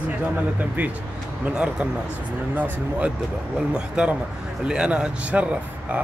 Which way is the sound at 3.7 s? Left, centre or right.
Centre.